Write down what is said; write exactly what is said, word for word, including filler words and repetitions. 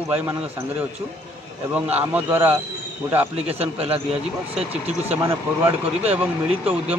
ଭାଇମାନଙ୍କ ସାଙ୍ଗରେ ଅଛୁ ଏବଂ ଆମ ଦ୍ୱାରା ଗୋଟେ ଆପ୍ଲିକେସନ୍ ପହଲା ଦିଆଯିବ। ସେ ଚିଠିକୁ ସେମାନେ ଫରୱାର୍ଡ଼ କରିବେ ଏବଂ ମିଳିତ ଉଦ୍ୟମ।